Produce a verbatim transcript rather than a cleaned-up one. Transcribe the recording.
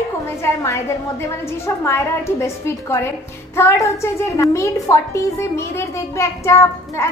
কমে যায় মায়েদের মধ্যে, মানে যেসব মায়েরা আর কি ব্রেস্ট ফিড করে। থার্ড হচ্ছে যে মিড ফর্টিজে মেয়েদের দেখবে একটা।